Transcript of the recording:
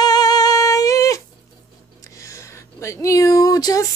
But you just